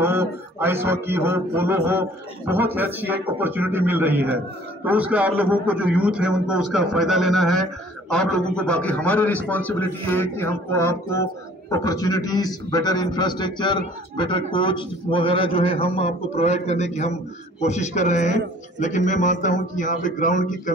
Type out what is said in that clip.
हो, ice hockey हो, पोलो हो, बहुत ही अच्छी एक अपॉर्चुनिटी मिल रही है। तो उसका आप लोगों को, जो यूथ है, उनको उसका फ़ायदा लेना है आप लोगों को। बाकी हमारी रिस्पॉन्सिबिलिटी है कि हमको आपको opportunities, better infrastructure, better coach वगैरह जो है हम आपको प्रोवाइड करने की हम कोशिश कर रहे हैं। लेकिन मैं मानता हूं कि यहाँ पे ग्राउंड की